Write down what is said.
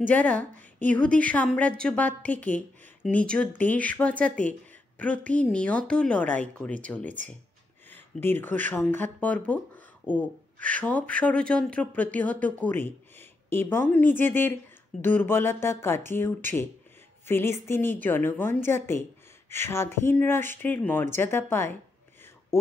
যারা ইহুদি সাম্রাজ্যবাদ থেকে নিজ দেশ বাঁচাতে প্রতিনিয়ত লড়াই করে চলেছে। দীর্ঘ সংঘাত পর্ব ও সব ষড়যন্ত্র প্রতিহত করে এবং নিজেদের দুর্বলতা কাটিয়ে উঠে ফিলিস্তিনি জনগণ যাতে স্বাধীন রাষ্ট্রের মর্যাদা পায়।